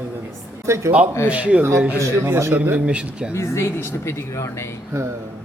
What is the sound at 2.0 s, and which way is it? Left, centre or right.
Speech, right.